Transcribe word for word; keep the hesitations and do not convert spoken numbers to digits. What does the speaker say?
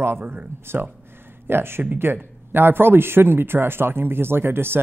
Raw version. So yeah, it should be good. Now I probably shouldn't be trash talking because like I just said,